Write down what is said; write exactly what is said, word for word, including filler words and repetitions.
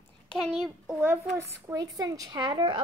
Can you live with squeaks and chatter?